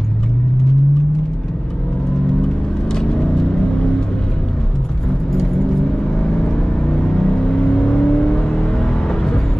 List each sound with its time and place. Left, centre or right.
2.9 s vehicle: centre
6.2 s vehicle: centre